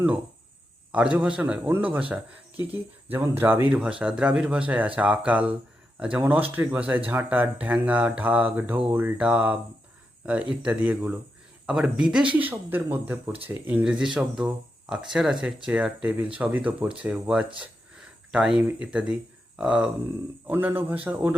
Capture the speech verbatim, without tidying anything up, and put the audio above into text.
আর্য ভাষা নয়, অন্য ভাষা। কী কী? যেমন দ্রাবিড় ভাষা, দ্রাবিড় ভাষায় আছে আকাল, যেমন অস্ট্রিক ভাষায় ঝাঁটা, ঢ্যাঙা, ঢাক, ঢোল, ডাব ইত্যাদি এগুলো। আবার বিদেশি শব্দের মধ্যে পড়ছে ইংরেজি শব্দ, আকছার আছে, চেয়ার, টেবিল সবই তো পড়ছে, ওয়াচ, টাইম ইত্যাদি। অন্যান্য ভাষা।